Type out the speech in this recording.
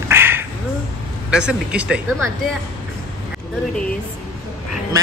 രസമുണ്ട്, എനിക്കിഷ്ടായി. ഇത് മറ്റേ ഒരു ടേസ്റ്റ്.